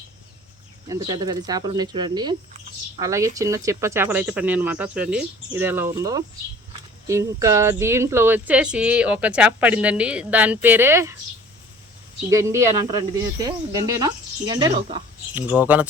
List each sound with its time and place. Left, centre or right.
0.9 s speech: centre
12.3 s speech: centre
15.4 s speech: centre